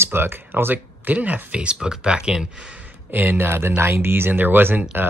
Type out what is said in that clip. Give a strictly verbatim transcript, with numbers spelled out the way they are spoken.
I was like, they didn't have Facebook back in, in uh, the nineties, and there wasn't uh,